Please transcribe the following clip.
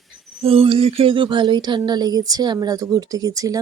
এখানে তো ভালোই ঠান্ডা লেগেছে, আমরা তো ঘুরতে গেছিলাম।